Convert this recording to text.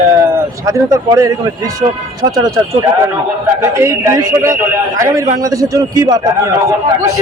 স্বাধীনতার পরে এরকম দৃশ্য সচরাচর চোখে পড়েনি। তো এই দৃশ্যটা আগামীর বাংলাদেশের জন্য কি বার্তা নিয়ে আসছে?